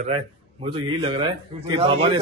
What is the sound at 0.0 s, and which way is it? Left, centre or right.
A man's voice, centre.